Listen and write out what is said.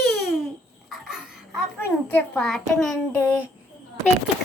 അപ്പൊ എനിക്ക് പാട്ടെങ്ങനുണ്ട്?